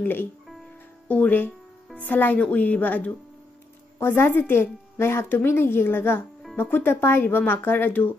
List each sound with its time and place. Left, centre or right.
0.0 s a woman's voice: left